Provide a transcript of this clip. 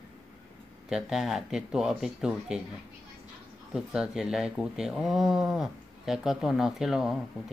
Cho ta hạ tê tua bên tu chỉ tôi sợ chỉ lấy cú tê ô cha có tôi nó thế lo cú.